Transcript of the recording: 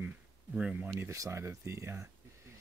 Room on either side of the.